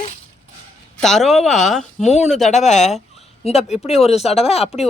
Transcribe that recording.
தரோவாக 3 தடவை இந்த இப்படி ஒரு தடவை, அப்படி.